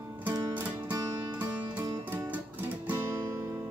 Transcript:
(no speech)